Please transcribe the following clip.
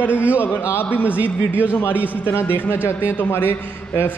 Review. अगर आप भी मज़ीद वीडियोस हमारी इसी तरह देखना चाहते हैं तो हमारे।